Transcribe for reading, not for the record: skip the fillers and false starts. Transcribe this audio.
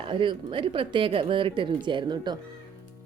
ഒരു പ്രത്യേക വേറിട്ട രുചിയായിരുന്നു കേട്ടോ.